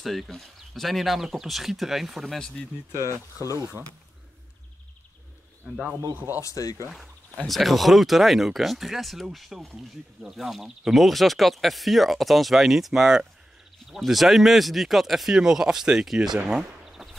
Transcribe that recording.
Steken. We zijn hier namelijk op een schietterrein voor de mensen die het niet geloven. En daarom mogen we afsteken. En het is echt een groot terrein ook, hè? Stressloos stoken, hoe zie ik dat? Ja, man. We mogen zelfs kat F4, althans wij niet, maar er zijn mensen die kat F4 mogen afsteken hier, zeg maar.